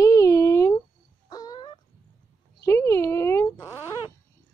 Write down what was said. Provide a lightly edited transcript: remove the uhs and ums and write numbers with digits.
ريم، ريم.